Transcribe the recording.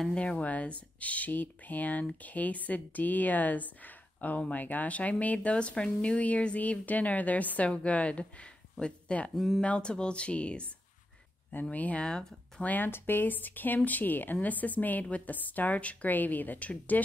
And there was sheet pan quesadillas. Oh my gosh, I made those for New Year's Eve dinner. They're so good with that meltable cheese. Then we have plant-based kimchi, and this is made with the starch gravy, the traditional.